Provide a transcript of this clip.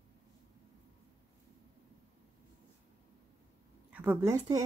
Have a blessed day.